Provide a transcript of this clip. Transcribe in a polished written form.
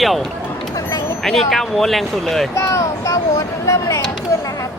ยว ความแรงนิดเดียว อันนี้ 9 โวลต์แรงสุดเลย 9โวลต์เริ่มแรงขึ้นนะครับ